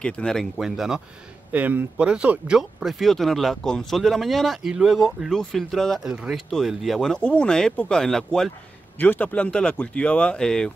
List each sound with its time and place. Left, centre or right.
0.0 s speech: centre
0.6 s speech: centre
1.5 s speech: right; by 6.0 s centre
6.0 s speech: centre
8.9 s speech: left